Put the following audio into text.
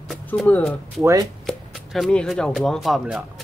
ซุมื้อ โอ้ย ถ้ามีเขาเจ้าหวงพร้อมแล้ว